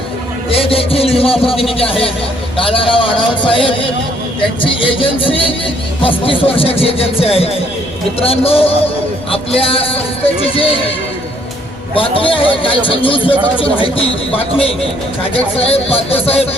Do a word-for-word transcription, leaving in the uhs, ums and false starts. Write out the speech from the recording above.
ते देखील विमा प्रतिनिधी आहेत. दादाराव आढाव साहेब, त्यांची एजन्सी पस्तीस वर्षाची एजन्सी आहे. मित्रांनो, आपल्या संस्थेची जी बातमी आहे, कालची न्यूज पेपरची माहिती बातमी, खाजर साहेब, बाद्य साहेब.